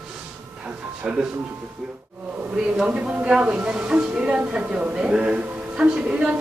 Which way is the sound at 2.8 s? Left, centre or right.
Centre.